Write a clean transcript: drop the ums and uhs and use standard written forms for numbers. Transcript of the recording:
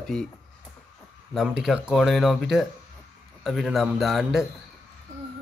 අපි නම් ටිකක් ඕන වෙනවා අපිට නම් දාන්න.